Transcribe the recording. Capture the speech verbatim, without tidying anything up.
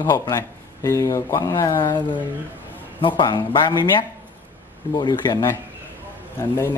Hộp này thì quãng nó khoảng ba mươi mét cái bộ điều khiển này. À, đây.